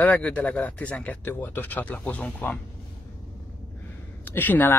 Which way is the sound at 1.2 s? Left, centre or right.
Left.